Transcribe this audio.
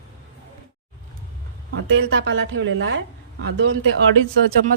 तेल तापायला ठेवलेलं आहे. 2 ते 2.5 चम्मच.